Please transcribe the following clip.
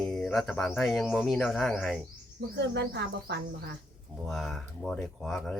รัฐบาลไทยยังบ่มีแนวทางให้ เมื่อคืนวันพาบ่ฝันบ่ค่ะ บ่ได้ขอก็เลย